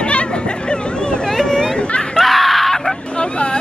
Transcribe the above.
Oh God.